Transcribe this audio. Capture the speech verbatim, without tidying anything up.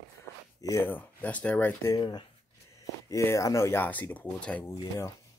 Yeah, that's that right there. Yeah, I know y'all see the pool table, yeah.